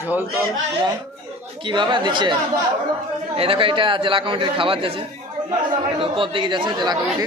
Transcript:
ঝোল টোল পুরো কিভাবে দিচ্ছে। এই দেখো, এটা জেলা কমিটির খাবার যাচ্ছে, এটা উপর দিকে যাচ্ছে জেলা কমিটির।